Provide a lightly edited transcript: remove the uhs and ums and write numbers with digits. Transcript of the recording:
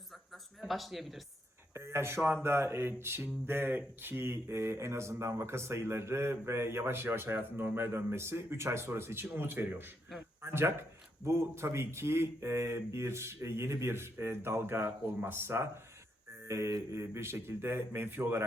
Uzaklaşmaya başlayabiliriz. Yani şu anda Çin'deki en azından vaka sayıları ve yavaş yavaş hayatın normale dönmesi 3 ay sonrası için umut veriyor. Evet. Ancak bu tabii ki yeni bir dalga olmazsa bir şekilde menfi olarak.